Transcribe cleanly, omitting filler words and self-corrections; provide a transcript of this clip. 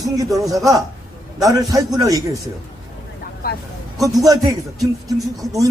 김순기 변호사가 나를 사기꾼이라고 얘기했어요. 그건 누구한테 얘기했어? 김순기 그 노인.